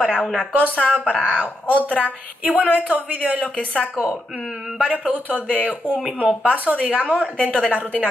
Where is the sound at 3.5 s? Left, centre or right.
Left.